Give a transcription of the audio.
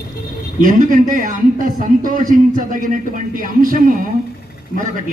ఎందుకంటే అంత సంతోషించదగినటువంటి అంశము మరొకటి.